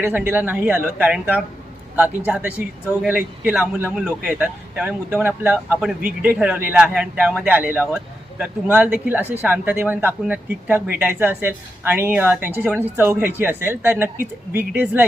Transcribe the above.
संडेला नाही आलो, कारण का काकींच्या हाताशी चव घ्यायला इतके लांबून लांबून लोक येतात. त्यामुळे मुद्दामून आपण वीकडे ठरवलेला आहे आणि त्यामध्ये आलेलो आहोत. तर तुम्हाला देखील असे शांततेमध्ये काकूंना ठीकठाक भेटायचं असेल आणि त्यांच्या जेवणाची चव घ्यायची असेल तर नक्कीच वीकडेजला.